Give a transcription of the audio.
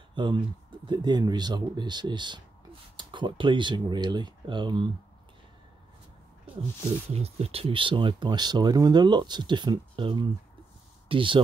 The end result is quite pleasing, really. The two side by side. I mean, there are lots of different designs.